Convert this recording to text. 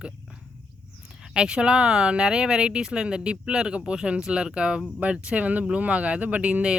ஆக்சுவலாக நிறைய வெரைட்டிஸில் இந்த டிப்பில் இருக்க போர்ஷன்ஸில் இருக்க பட்ஸே வந்து ப்ளூம் ஆகாது. பட் இந்த